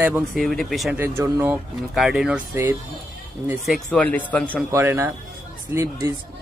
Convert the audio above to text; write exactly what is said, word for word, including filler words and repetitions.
এবং সিওপিডি পেশেন্টের জন্য কার্ডিনোর safe, sexual dysfunction করে না, স্লিপ।